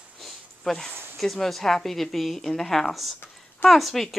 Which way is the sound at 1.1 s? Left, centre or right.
Centre.